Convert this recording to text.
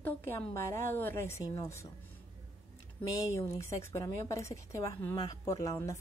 Toque ambarado resinoso, medio unisex, pero a mí me parece que este va más por la onda.